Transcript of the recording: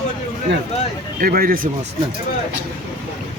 নেন, এই বাইরেছে মাছ নেন।